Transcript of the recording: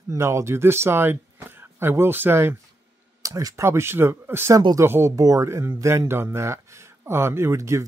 Now I'll do this side. I will say I probably should have assembled the whole board and then done that. It would give